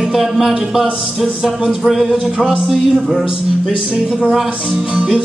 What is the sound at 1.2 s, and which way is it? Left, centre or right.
Music, centre.